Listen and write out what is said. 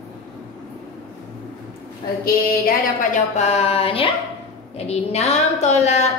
Okey, dah dapat jawapan ya. Jadi 6 tolak